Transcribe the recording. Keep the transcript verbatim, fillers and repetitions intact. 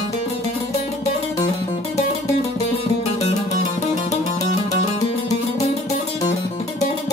(no speech)